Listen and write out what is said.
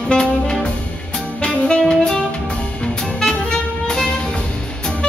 (no speech)